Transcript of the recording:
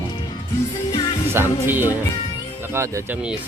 สามที่นะฮะแล้วก็เดี๋ยวจะมี